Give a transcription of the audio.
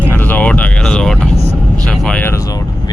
Resort آ گیا، resort, sapphire resort.